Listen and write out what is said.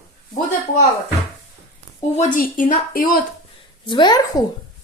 Буде плавати у воді. І от зверху.